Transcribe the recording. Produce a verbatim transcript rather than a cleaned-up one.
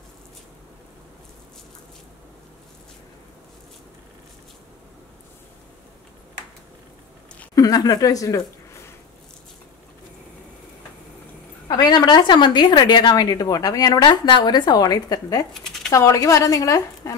നല്ല ടേസ്റ്റ് ഉണ്ട്. അപ്പോൾ ഈ നമ്മുടെ ചമ്മന്തി റെഡിയാക്കാൻ വേണ്ടിയിട്ട് പോട്ടെ. അപ്പോൾ ഞാനിവിടെ ഇതാ ഒരു സവാള എടുത്തിട്ടുണ്ട്. സവാളയ്ക്ക് പകരം നിങ്ങൾ